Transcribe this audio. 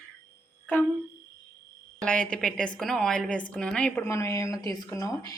Come అలా అయితే పెట్టేసుకుని ఆయిల్ వేసుకున్నాను. ఇప్పుడు మనం ఏమేమో తీసుకున్నాం.